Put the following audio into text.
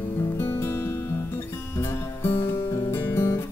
(no speech)